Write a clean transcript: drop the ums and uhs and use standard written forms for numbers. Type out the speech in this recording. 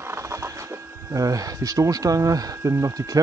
Die Stoßstange, dann noch die Klemme.